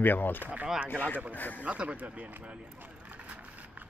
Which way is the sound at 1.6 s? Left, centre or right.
Right.